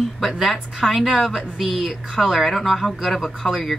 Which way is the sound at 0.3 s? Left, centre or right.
Centre.